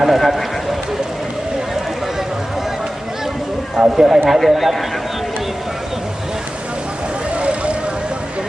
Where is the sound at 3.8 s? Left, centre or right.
Right.